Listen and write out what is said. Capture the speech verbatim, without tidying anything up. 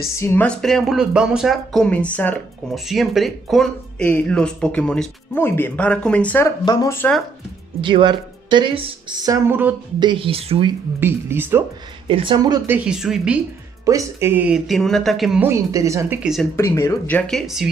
Sin más preámbulos, vamos a comenzar, como siempre, con eh, los Pokémones. Muy bien, para comenzar vamos a llevar tres Samurott de Hisui V, ¿listo? El Samurott de Hisui V, pues eh, tiene un ataque muy interesante, que es el primero, ya que si